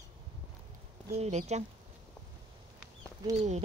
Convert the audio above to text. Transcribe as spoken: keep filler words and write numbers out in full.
ルーレちゃん。ルーレ。